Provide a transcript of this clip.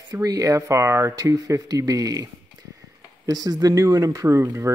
3FR 250B. This is the new and improved